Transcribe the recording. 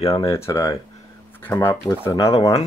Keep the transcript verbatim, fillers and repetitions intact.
Going there today. I've come up with another one.